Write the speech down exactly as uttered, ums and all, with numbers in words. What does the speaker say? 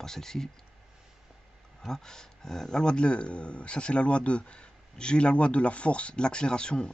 Pas celle-ci. Voilà. Euh, la loi de le, ça c'est la loi de... J'ai la loi de la force, de l'accélération.